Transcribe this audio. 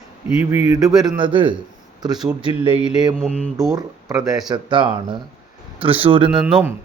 ഈ വീട് വരുന്നത് തൃശ്ശൂർ ജില്ലയിലെ മുണ്ടൂർ പ്രദേശത്താണ്. തൃശ്ശൂരിൽ നിന്നും